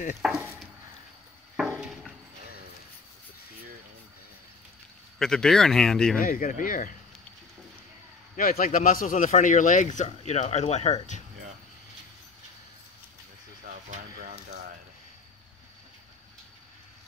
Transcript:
With a beer in hand. With a beer in hand, even. Yeah, he's got a beer. No, it's like the muscles on the front of your legs, are the what hurt. Yeah. And this is how Brian Brown died.